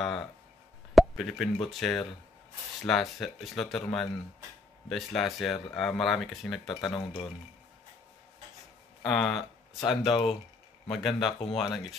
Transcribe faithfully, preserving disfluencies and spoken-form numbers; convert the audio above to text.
Philippine Butcher slash Slaughterman the Slasher. Ah, marami kasi nagtatanong doon. Ah, saan daw maganda kumuha ng.